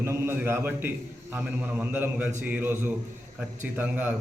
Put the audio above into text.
గుణం ఉన్నది కాబట్టి ఆమెను మనం అందరం కలిసి ఈరోజు ఖచ్చితంగా.